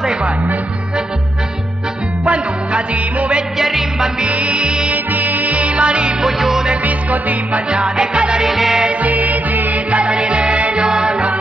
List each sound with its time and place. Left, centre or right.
2.2 s music: right
3.5 s music: centre
4.2 s music: right
6.2 s music: centre
6.8 s music: right
7.7 s music: right
8.4 s music: centre
8.8 s music: right
10.9 s music: centre